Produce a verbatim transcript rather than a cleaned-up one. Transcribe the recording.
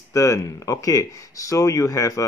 Okay, so you have uh,